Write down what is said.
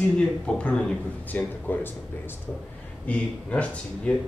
Cilj je popravljanje koeficijenta korisnog dejstva i naš cilj je